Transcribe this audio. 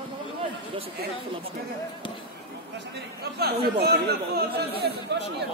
Ojebał.